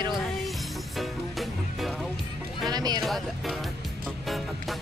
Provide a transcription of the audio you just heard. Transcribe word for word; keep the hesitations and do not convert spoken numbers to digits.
Meron. Sana meron.